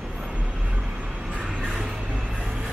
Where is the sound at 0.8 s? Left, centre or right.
Centre.